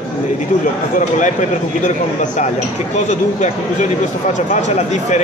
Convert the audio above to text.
Di Tullio, ancora con lei poi per concludere con Battaglia. Che cosa dunque a conclusione di questo faccia a faccia la differenza?